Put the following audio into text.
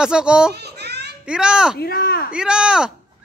Pasok oh. Tira! Tira! Tira!